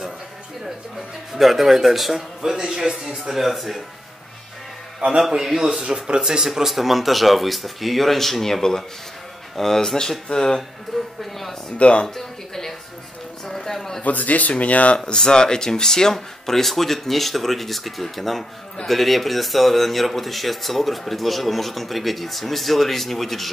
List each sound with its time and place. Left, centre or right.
1.3 s speech: centre
2.4 s speech: centre
3.3 s speech: centre
5.3 s a man's voice: centre
5.9 s speech: right
6.4 s speech: centre
9.9 s speech: left
10.9 s speech: centre
11.8 s speech: left
12.2 s speech: centre
14.0 s speech: left
15.1 s speech: left; by 23.5 s centre